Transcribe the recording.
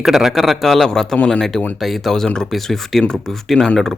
ఇక్కడ రకరకాల వ్రతములు అనేటివి ఉంటాయి. 1000 rupees, 15 rupees, 1500.